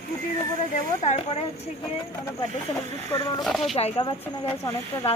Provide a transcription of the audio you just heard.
স্কুটির উপরে দেবো, তারপরে হচ্ছে গিয়ে আমরা বার্থডে সেলিব্রেট করবো। আমরা কোথাও জায়গা পাচ্ছি না গাইস, অনেকটা রাত।